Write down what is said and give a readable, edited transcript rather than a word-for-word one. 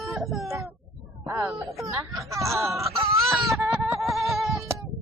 엄마, 엄마, 엄마.